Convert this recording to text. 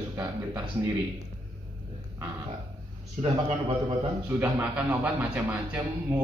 Suka getar sendiri. Nah, Sudah makan obat-obatan? Sudah makan obat macam-macam.